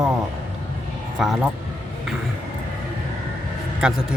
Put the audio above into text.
ฝาล็อก กันสะเทือน